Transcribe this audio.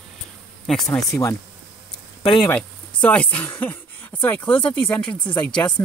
Next time I see one. But anyway, so I closed up these entrances I just